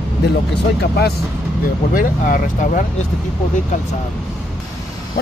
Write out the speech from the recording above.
De lo que soy capaz de volver a restaurar este tipo de calzado.